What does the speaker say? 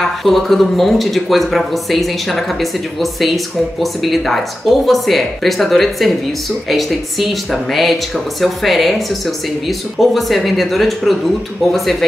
colocando um monte de coisa pra vocês, enchendo a cabeça de vocês com possibilidades. Ou você é prestadora de serviço, é esteticista, médica, você oferece o seu serviço, ou você é vendedora de produto, ou você